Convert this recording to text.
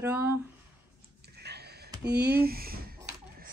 Y.